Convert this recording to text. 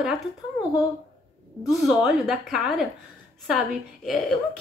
Até tá morrou dos olhos, da cara, sabe? Eu não